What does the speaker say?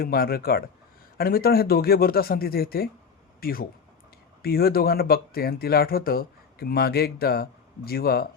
मार्ग काढ. आणि मित्रांनो, हे दोघे बोलत असताना तिथे येते पिहू. पिहू दोघांना बघते आणि तिला आठवतं की मागे एकदा जीवा.